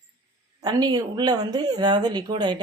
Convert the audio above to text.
தண்ணி உள்ளே வந்து ஏதாவது லிக்விட் ஐட்டம்.